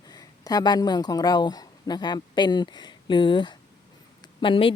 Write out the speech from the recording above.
ถ้าบ้านเมืองของเรานะคะเป็นหรือ มันไม่